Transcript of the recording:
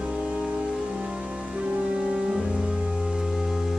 (no speech)